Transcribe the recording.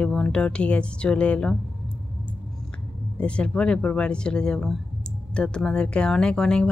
বোনটাও ঠিক আছে, চলে এলো। দেশের পর এরপর বাড়ি চলে যাব। তো তোমাদেরকে অনেক অনেক।